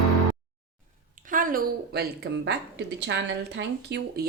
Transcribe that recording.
Hello, welcome back to the channel. Thank you.